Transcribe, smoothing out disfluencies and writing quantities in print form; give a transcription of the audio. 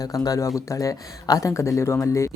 ಕಂಗಾಲು ಆಗುತ್ತಾಳೆ. ಆತಂಕದಲ್ಲಿರುವ ಮಲ್ಲಿ.